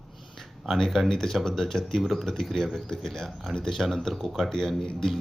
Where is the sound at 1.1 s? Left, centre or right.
Centre.